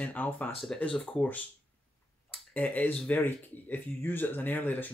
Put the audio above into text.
Alpha acid. It is, of course, it is very, if you use it as an early addition,